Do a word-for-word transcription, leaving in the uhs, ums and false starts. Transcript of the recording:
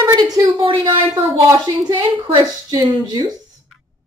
Number to two forty-nine for Washington, Christian Djoos.